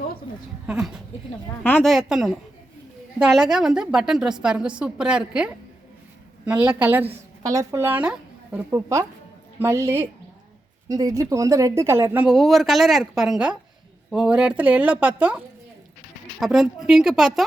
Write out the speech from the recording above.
அதான் எத்தனை இந்த அழகாக வந்து பட்டன் ரோஸ் பாருங்கள், சூப்பராக இருக்குது. நல்ல கலர்ஃபுல்லான ஒரு பூப்பா மல்லி. இந்த இட்லி பூ வந்து ரெட்டு கலர். நம்ம ஒவ்வொரு கலராக இருக்குது பாருங்கள். ஒரு இடத்துல எல்லோ பார்த்தோம், அப்புறம் பிங்க்கு பார்த்தோம்.